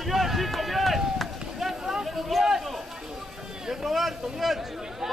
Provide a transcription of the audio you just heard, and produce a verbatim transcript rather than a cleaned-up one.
Bien, chicos, bien. Bien, Franco, bien. Bien, Roberto, bien.